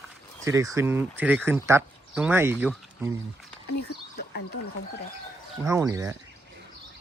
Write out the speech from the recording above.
สิได้ขึ้นตัดลงมาอีกอยู่ นี่นี่ อันนี้คืออันต้นของผู้ใด เฮานี่แหละ